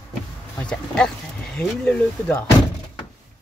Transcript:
Had je echt een hele leuke dag.